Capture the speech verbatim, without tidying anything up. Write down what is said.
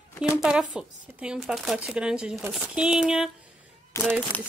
E um parafuso. Aqui tem um pacote grande de rosquinha, dois